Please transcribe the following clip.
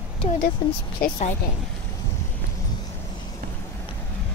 To a different place, I think.